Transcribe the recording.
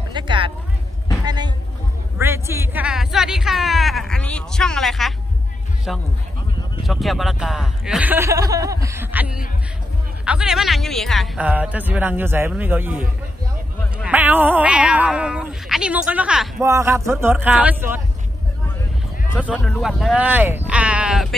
บรรยากาศภายในเวทีค่ะ สวัสดีค่ะ อันนี้ช่องอะไรคะ ช่องแคบวรกา อัน เอาก็เลยมานั่งอยู่นี่ค่ะ จักสิไปนั่งอยู่ไส มันมีเก้าอี้ แมว แมว อันนี้มุกกันปะค่ะ บ่ครับ สดๆ ครับ สด สดๆ ล้วนๆ เลย เป